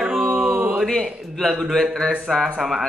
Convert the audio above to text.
Ini lagu duet Ressa sama